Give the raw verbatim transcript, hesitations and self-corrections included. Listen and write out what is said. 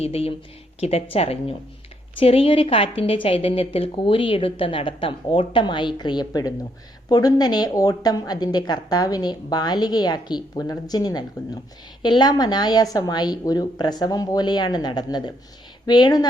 സീതയും കിതച്ചറിഞ്ഞു. ചെറിയൊരു കാറ്റിന്റെ ചൈതന്യത്തിൽ കോരിയെടുത്ത നടത്തം ഓട്ടമായി ക്രിയപ്പെടുന്നു. പൊടുന്നനെ ഓട്ടം അതിന്റെ കർത്താവിനെ ബാലികയാക്കി പുനർജനി നൽകുന്നു. എല്ലാം അനായാസമായി ഒരു പ്രസവം പോലെയാണ് നടന്നത്. വേണു.